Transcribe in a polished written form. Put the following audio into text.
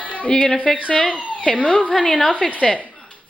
Are you gonna fix it? Okay, move, honey, and I'll fix it.